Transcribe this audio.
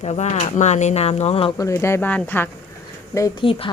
แต่ว่ามาในนามน้องเราก็เลยได้บ้านพัก ได้ที่พัก